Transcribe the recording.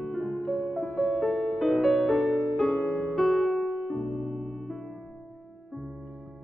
(no speech)